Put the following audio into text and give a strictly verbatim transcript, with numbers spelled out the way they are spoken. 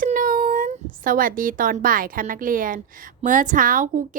Afternoon. สวัสดีตอนบ่ายค่ะนักเรียน เมื่อเช้าครูเก